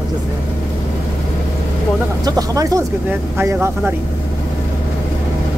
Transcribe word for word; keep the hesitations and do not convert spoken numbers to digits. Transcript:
じですね。もうなんかちょっとはまりそうですけどね、タイヤがかなり。